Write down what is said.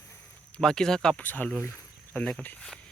बाकीचा कापूस हळूहळू संध्याकाळी.